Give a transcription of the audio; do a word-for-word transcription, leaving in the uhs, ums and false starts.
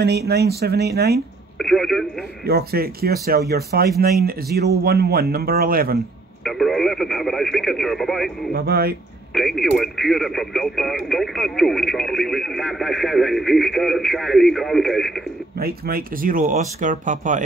Eight nine seven eight nine. Roger. York Q S L, you're five nine zero one one, number eleven. Number eleven. Have a nice weekend, sir. Bye-bye. Bye-bye. Thank you, and Q S L from Delta, Delta two, Charlie Whiskey. Papa seven, Victor Charlie, contest. Mike, Mike zero, Oscar, Papa.